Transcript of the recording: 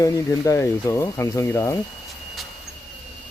연이 된다 여기서 강성이랑.